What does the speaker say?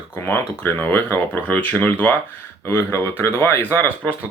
Команд Україна виграла, програючи 0-2, виграли 3-2. І зараз просто.